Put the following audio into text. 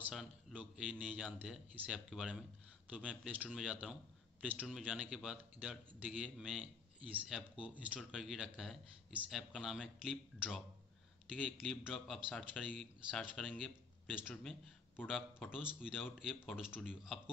सारे लोग ये नहीं जानते हैं इस ऐप के बारे में। तो मैं प्ले स्टोर में जाता हूँ। प्ले स्टोर में जाने के बाद इधर देखिए, मैं इस ऐप को इंस्टॉल करके रखा है। इस ऐप का नाम है क्लिप ड्रॉप। ठीक है, क्लिप ड्रॉप आप सर्च करेंगे प्ले स्टोर में, product photos without a photo studio। आपको।